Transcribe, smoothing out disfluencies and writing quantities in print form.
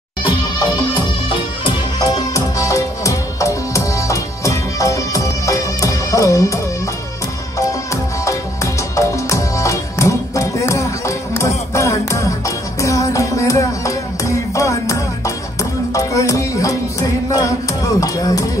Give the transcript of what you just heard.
Hello. रूप तेरा मस्ताना, प्यार मेरा दीवाना, कोई हमसे ना हो जाए।